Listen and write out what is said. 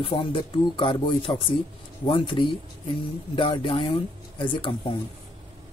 Form the 2-carboethoxy 1,3-indanedione as a compound.